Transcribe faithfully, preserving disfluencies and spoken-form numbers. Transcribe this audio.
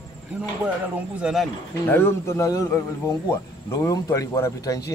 Linaungua analunguza nani? Na huyo mtu alivyoungua ndio huyo mtu alikuwa anapita njia.